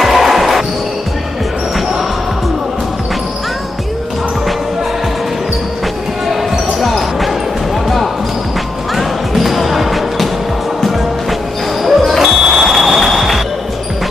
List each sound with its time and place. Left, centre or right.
0.0 s music: centre
6.8 s basketball bounce: centre
8.9 s music: centre
12.2 s smoke detector: centre
12.6 s vehicle: centre